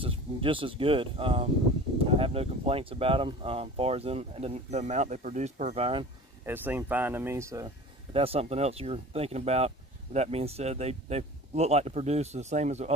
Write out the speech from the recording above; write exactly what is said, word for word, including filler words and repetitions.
Just as good. Um, I have no complaints about them. Um, as far as them and the, the amount they produce per vine, it seemed fine to me. So if that's something else you're thinking about, with that being said, they, they look like to produce the same as